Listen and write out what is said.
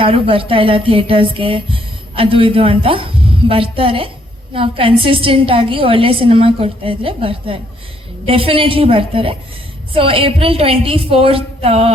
ಯಾರೂ ಬರ್ತಾ ಇಲ್ಲ ಥಿಯೇಟರ್ಸ್ಗೆ, ಅದು ಇದು ಅಂತ. ಬರ್ತಾರೆ. ನಾವು ಕನ್ಸಿಸ್ಟೆಂಟ್ ಆಗಿ ಒಳ್ಳೆ ಸಿನಿಮಾ ಕೊಡ್ತಾ ಇದ್ರೆ ಬರ್ತಾರೆ, ಡೆಫಿನೆಟ್ಲಿ ಬರ್ತಾರೆ. So April 24th.